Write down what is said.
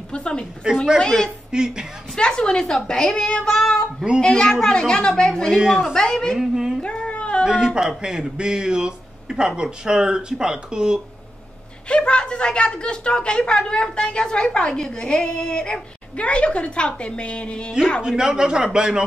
Put something on your ass. Especially when it's a baby involved. And y'all probably ain't got no babies and he want a baby. Mm-hmm. Girl. Then he probably paying the bills. He probably go to church. He probably cook. He probably just ain't got the good stroke. He probably do everything else right. He probably get a good head. Girl, you could have talked that man in. You know, don't try to blame it on.